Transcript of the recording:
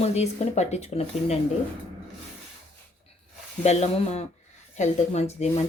తీసుకుని పట్టించుకున్న పిండి అండి. బెల్లము మా హెల్త్కి మంచిది.